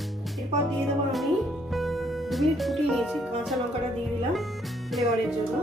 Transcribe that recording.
এরপর দিয়ে দেবো আমি 2 মিনিট ফুটিয়ে নিয়েছি, কাঁচা লঙ্কাটা দিয়ে দিলাম ফ্লেভারের জন্য।